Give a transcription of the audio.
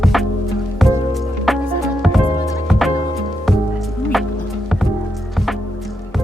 너무 예쁘다.